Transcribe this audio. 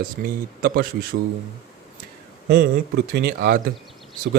તપસ્વીષુ. હું પૃથ્વીની આધ સુગંધ.